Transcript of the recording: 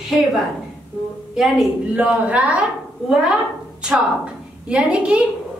Heavier یعنی لاغر و چاق، یعنی که.